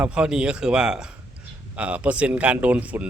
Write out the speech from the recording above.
ข้อดีก็คือว่า เปอร์เซ็นต์การโดนฝุ่น